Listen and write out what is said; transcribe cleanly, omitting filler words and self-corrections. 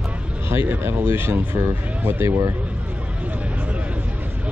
Height of evolution for what they were.